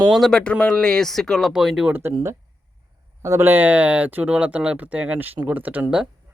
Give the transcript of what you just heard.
3 ബെഡ്റൂമുകളിൽ AC-ക്കുള്ള point കൊടുത്തിട്ടുണ്ട്. അതുപോലെ ചൂടുവെള്ളത്തിനുള്ള പ്രത്യേക കണക്ഷൻ കൊടുത്തിട്ടുണ്ട്.